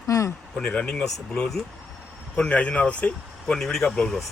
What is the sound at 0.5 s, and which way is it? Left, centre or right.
A man's voice, centre.